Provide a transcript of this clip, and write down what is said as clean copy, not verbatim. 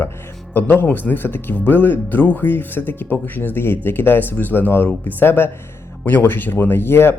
Одного ми з них все-таки вбили, другий все-таки поки що не здається. Я кидаю свою зелену ауру під себе, у нього ще червона є.